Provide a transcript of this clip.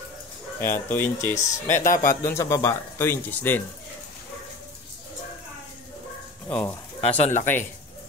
Ayan, 2 inches. May dapat doon sa baba, 2 inches din. Oh, kaso ang laki.